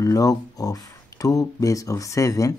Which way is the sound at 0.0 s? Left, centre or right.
Left.